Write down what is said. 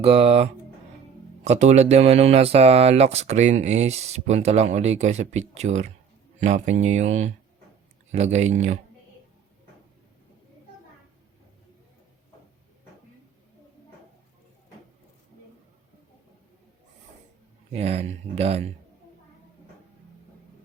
Katulad naman nung nasa lock screen is punta lang ulit kayo sa picture. Hanapin nyo yung ilagay nyo. Yan, done.